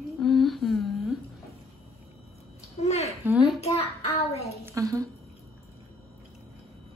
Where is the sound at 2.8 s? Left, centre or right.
Left.